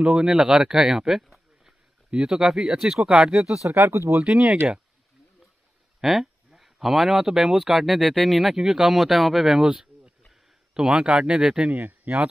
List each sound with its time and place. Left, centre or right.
0.0 s speech: centre
3.6 s speech: right
4.2 s speech: centre
5.9 s speech: centre
10.7 s speech: centre
11.7 s speech: right